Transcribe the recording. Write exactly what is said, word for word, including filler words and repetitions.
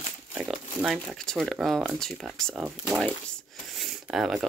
I got nine pack of toilet roll and two packs of wipes. Um, I got